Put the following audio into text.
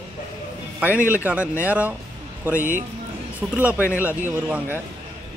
பயணிகளுக்கான நேரம் குறையி சுற்றுலா பயணிகள் அதிகம் வருவாங்க.